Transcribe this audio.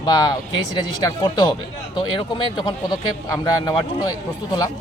বা case register করতে হবে। তো এরকমের যখন পদক্ষেপ আমরা নেওয়ার জন্য প্রস্তুত হলাম।